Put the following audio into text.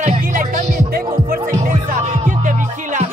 Alquila y también tengo fuerza intensa. ¿Quién te vigila?